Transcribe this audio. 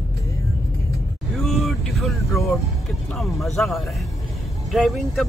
Beautiful road, कितना मज़ा आ रहा है ड्राइविंग का।